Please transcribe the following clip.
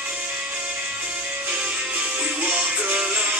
We walk alone.